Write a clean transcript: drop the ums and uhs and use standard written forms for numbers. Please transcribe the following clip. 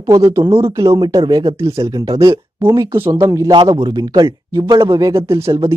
தற்போது 90 கிலோமீட்டர் வேகத்தில் செல்கின்றது. பூமிக்கு சொந்தம் இல்லாத ஒரு விண்கல் இவ்வளவு வேகத்தில் செல்வது.